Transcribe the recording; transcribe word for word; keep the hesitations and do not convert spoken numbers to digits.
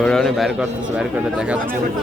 গোডাউনে বাইর করতেছে, বাইর করে দেখাচ্ছে।